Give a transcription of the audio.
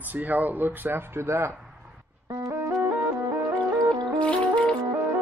See how it looks after that.